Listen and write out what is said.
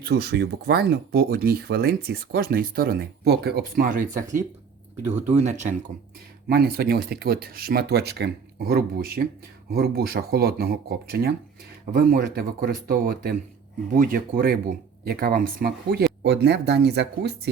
Сушую буквально по одній хвилинці з кожної сторони. Поки обсмажується хліб, підготую начинку. У мене сьогодні ось такі от шматочки горбуші, горбуша холодного копчення. Ви можете використовувати будь-яку рибу, яка вам смакує. Одне в даній закусці.